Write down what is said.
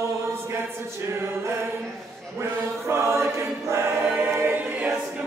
Gets a chillin', we'll frolic and play the Eskimo.